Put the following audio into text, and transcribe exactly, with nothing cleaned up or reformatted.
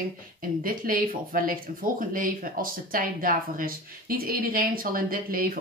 In dit leven of wellicht een volgend leven als de tijd daarvoor is. Niet iedereen zal in dit leven.